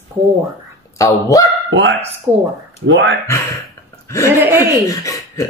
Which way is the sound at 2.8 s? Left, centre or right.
Right.